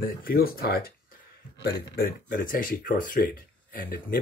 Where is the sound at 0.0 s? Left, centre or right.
Left.